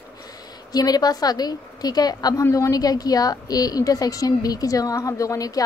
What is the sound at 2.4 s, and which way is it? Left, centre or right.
A woman's voice, left.